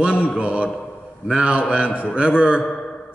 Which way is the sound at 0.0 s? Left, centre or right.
Centre.